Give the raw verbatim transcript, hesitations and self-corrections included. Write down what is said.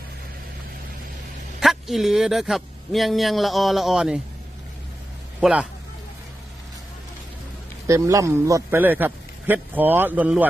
คักอีหลีเด้อครับ เนียงเนียงละออละออนี่ พวกล่ะ เต็มล่ำรถไปเลยครับเพชรพอล้วนๆ